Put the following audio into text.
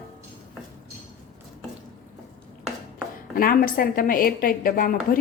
અને આ મરચાંને તમે એરટાઈટ ડબ્બામાં ભરી.